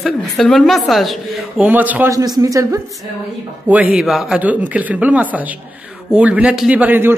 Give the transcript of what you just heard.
سلمى المساج. وهما تخوا شنو سميتها البنت؟ وهيبة. وهيبة، هادو مكلفين بالمساج. والبنات اللي باغيين يديروا.